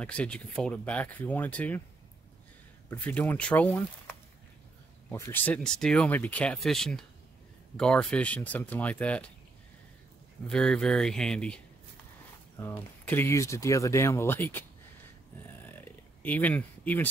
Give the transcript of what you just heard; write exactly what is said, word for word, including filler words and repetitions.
Like I said, you can fold it back if you wanted to. But if you're doing trolling, or if you're sitting still, maybe catfishing, gar fishing, something like that, very, very handy. Um, could have used it the other day on the lake. Uh, even, even.